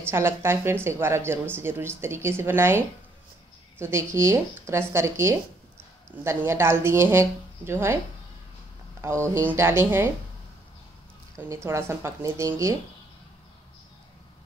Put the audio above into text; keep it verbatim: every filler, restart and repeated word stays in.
अच्छा लगता है फ्रेंड्स। एक बार आप ज़रूर से ज़रूर इस तरीके से बनाएं। तो देखिए क्रश करके धनिया डाल दिए हैं जो है, और हींग डाले हैं। इन्हें थोड़ा सा पकने देंगे।